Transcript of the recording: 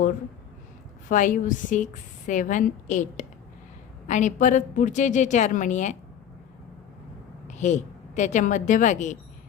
5, 6, 7, 8 आणि परत पुढचे जे चार मणी आहे हे त्याच्या मध्यभागी.